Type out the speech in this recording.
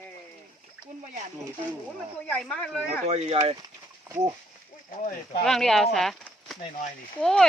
คุณมาหยานโอ้ยมันตัวใหญ่มากเลย ตัวใหญ่ ว่างดิเอาซะ น้อยๆนี่ โอ้ย